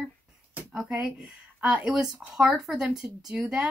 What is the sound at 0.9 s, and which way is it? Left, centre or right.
Speech, centre.